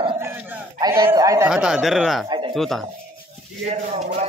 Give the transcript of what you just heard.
ಆಯ್ತಾಯ್ತು ಆಯ್ತು. ತಾತ ದರ್ರ ತೂತ.